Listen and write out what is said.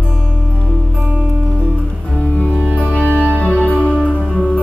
(no speech)